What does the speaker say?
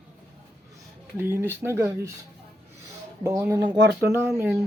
Linis na, guys. Bango na ng kwarto namin.